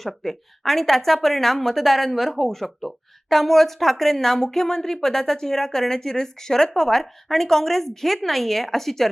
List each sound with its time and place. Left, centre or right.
0.0 s speech: centre